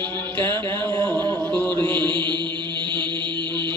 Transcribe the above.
কেমন করে।